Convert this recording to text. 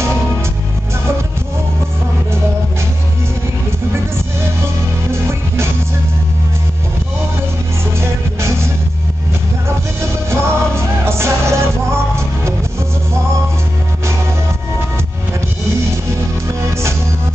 Now when the cold from the love and making, it could be December if we can use it. We're gonna need some air conditioning. Got up in the car, outside of that bar, the windows are foggy, and we can make some.